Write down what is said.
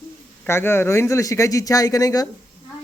का ग रोहिणी, तुला शिकायची इच्छा आहे का नाही ग?